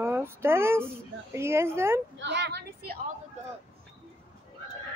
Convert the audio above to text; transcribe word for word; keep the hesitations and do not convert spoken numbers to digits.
¿Ustedes? Are you guys done? No, I want to see all the goats.